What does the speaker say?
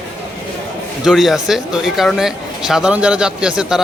জড়িয়ে আছে। তো এই কারণে সাধারণ যারা যাত্রী আছে তারা।